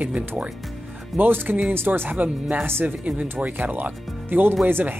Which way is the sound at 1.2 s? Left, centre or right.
Right.